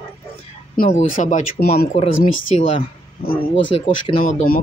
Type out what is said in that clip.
Новую собачку мамку разместила возле кошкиного дома.